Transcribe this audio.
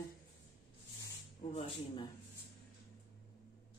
Uvaříme.